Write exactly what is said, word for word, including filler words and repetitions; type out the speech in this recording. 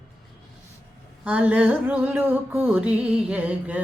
అలరులు కురియగ.